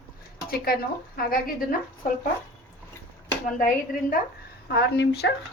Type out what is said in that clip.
Chicken. ಹಾಗಾಗಿ ಇದನ್ನು ಸ್ವಲ್ಪ ಒಂದು 5ರಿಂದ 6 ನಿಮಿಷ.